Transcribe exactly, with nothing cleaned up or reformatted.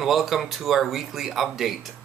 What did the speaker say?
Welcome to our weekly update.